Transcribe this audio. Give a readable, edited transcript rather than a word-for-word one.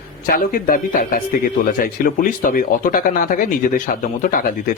চালকের দাবি, তার কাছ থেকে তোলা চাইছিল পুলিশ, তবে অত টাকা না থাকায় নিজেদের সাধ্যমতো টাকা দিতে।